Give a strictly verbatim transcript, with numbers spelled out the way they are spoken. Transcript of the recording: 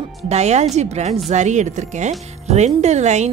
டயாலஜி brand zari எடுத்திருக்கேன். ரெண்டு line.